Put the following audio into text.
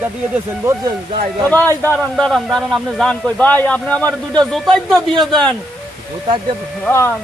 দিয়ে দিয়েছেন, বুঝছেন? যাই ভাই। ভাই দাঁড়ান দাঁড়ান দাঁড়ান, আপনি যান কই ভাই? আপনি আমার দুইটা জোতাই তো দিয়ে দেন। জুতা দিয়ে। হ্যাঁ।